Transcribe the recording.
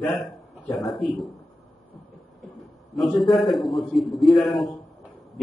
Llamativo. No se trata como si estuviéramos.